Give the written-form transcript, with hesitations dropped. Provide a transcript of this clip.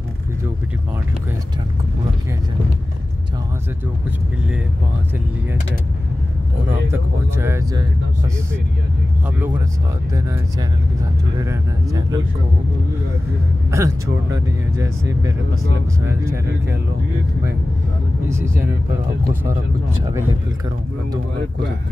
की जो भी डिमांड रिक्वेस्ट है, उनको पूरा किया जाए। जहाँ से जो कुछ मिले, वहाँ से लिया जाए और आप तक पहुँचाया जाए। बस आप लोगों ने साथ देना है, चैनल के साथ जुड़े रहना है, चैनल को छोड़ना नहीं है। जैसे ही मेरे मसले मसाइल चैनल के हल होंगे, तो मैं इसी चैनल पर आपको सारा कुछ अवेलेबल करूँगा, दूँगा आपको सब।